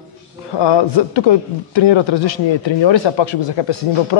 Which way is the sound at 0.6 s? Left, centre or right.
Left.